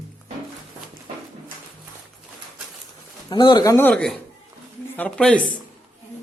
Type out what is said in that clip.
കണ്ണു തുറക്ക്, കണ്ണു തുറക്ക്. സർപ്രൈസ്.